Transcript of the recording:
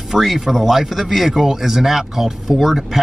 Free for the life of the vehicle is an app called FordPass.